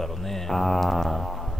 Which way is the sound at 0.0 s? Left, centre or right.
Centre.